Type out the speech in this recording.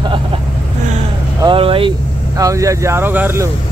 और भाई अब जा रहा हूँ घर लो।